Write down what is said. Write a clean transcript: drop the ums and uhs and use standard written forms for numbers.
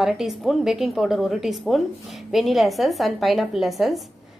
அரை teaspoon, baking powder 1 teaspoon, vanilla essence and pineapple essence.